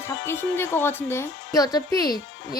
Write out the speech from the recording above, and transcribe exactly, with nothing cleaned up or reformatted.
잡기 힘들 것 같은데. 이게 어차피.